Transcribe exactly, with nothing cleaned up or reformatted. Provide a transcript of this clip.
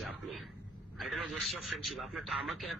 আপনি। আর এটা হলো gesture of friendship. আপনি তো আমাকে।